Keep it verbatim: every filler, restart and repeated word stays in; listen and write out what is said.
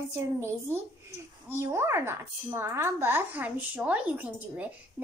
Answered Maisy. You are not small, but I'm sure you can do it.